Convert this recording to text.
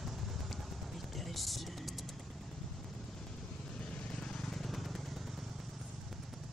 It doesn't.